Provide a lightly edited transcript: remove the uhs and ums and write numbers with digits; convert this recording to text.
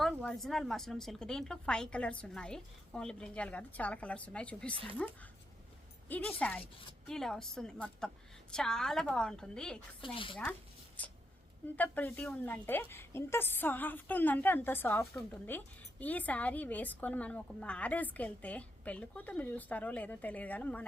Original mushroom silk. దీంట్లో 5 colours ఉన్నాయి. Only brinjal కాదు, చాలా కలర్స్ ఉన్నాయి, చూపిస్తాను. ఇది శారీ ఇలా వస్తుంది మొత్తం, చాలా బాగుంటుంది, ఎక్సలెంట్గా. ఇంత ప్రిటీ ఉందంటే, ఇంత సాఫ్ట్ ఉందంటే అంత సాఫ్ట్ ఉంటుంది. ఈ శారీ వేసుకొని మనం ఒక మ్యారేజ్కి వెళ్తే పెళ్లి కూతుర్ని చూస్తారో లేదో తెలియదు కానీ మన